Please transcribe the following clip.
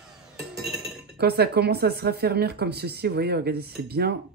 Quand ça commence à se raffermir comme ceci, vous voyez, regardez, c'est bien.